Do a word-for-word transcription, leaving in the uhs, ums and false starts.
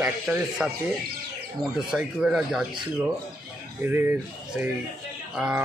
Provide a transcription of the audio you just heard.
ট্র্যাক্টরের সাথে মোটর সাইকেলেরা যাচ্ছিল, এদের সেই।